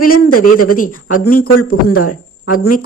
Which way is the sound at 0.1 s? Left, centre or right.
Left.